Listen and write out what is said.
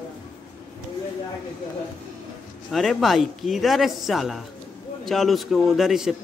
अरे भाई किधर है साला, चल उसको उधर ही से।